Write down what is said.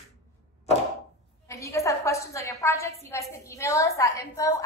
If you guys have questions on your projects, you guys can email us at info